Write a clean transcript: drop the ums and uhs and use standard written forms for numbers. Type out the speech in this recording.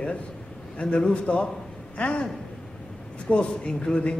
And the rooftop, and of course including